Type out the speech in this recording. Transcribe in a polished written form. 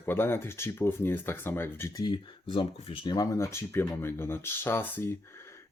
Zakładania tych chipów nie jest tak samo jak w GT. Ząbków już nie mamy na chipie, mamy go na chassis.